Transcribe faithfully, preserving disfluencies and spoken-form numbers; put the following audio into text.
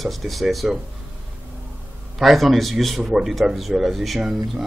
As they say. So Python is useful for data visualization.